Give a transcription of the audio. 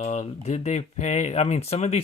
Did they pay? I mean, some of these